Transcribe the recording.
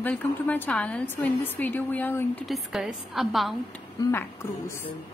Welcome to my channel. So in this video we are going to discuss about macros.